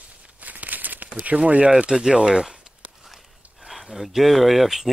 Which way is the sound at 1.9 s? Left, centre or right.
Right.